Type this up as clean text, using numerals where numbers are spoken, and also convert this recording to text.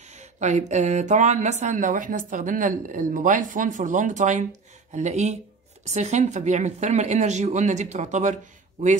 طيب طبعا مثلا لو إحنا استخدمنا ال mobile phone for long time هنلاقيه سخن، فبيعمل thermal energy، وقلنا دي بتعتبر.